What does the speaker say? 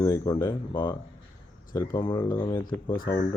നോക്കിക്കൊണ്ടേ. ചിലപ്പോൾ നമ്മളുള്ള സമയത്ത് ഇപ്പോൾ സൗണ്ട്.